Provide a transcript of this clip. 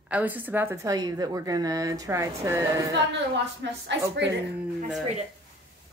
I was just about to tell you that we're gonna try to. We got another wasp nest. I sprayed it. I sprayed it.